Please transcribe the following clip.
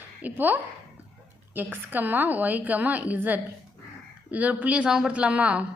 இப்போது X comma Y comma Z இதோட புள்ளியை சமப்படுத்தலாமா?